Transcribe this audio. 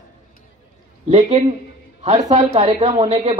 लेकिन हर साल कार्यक्रम होने के।